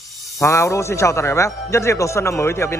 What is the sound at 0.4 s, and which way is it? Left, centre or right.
A man's voice, left.